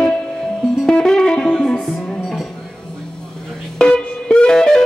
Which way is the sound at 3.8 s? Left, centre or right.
Centre.